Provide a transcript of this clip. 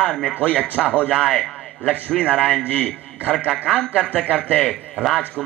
में कोई अच्छा हो जाए। लक्ष्मी नारायण जी घर का काम करते करते राजकुमार।